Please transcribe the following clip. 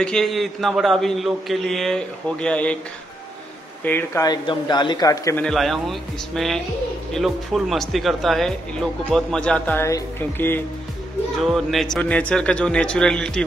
देखिए ये इतना बड़ा अभी इन लोग के लिए हो गया, एक पेड़ का एकदम डाली काट के मैंने लाया हूँ। इसमें ये लोग फुल मस्ती करता है, इन लोग को बहुत मज़ा आता है क्योंकि जो नेचर का जो नेचुरलिटी।